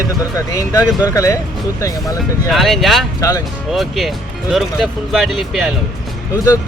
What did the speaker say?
అయితే దొరకదు, నేను ఇంతవరకు దొరకలే. చూస్తా ఇంకా మళ్ళీ. ఛాలెంజా? ఛాలెంజ్. ఓకే, దొరికితే ఫుల్ బాటిల్ ఇప్పేయాలి నువ్వు. నువ్వు.